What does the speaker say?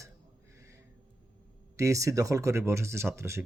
TSC দখল করে বসেছে ছাত্র।